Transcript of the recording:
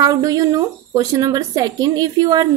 How do you know? Question number second, if you are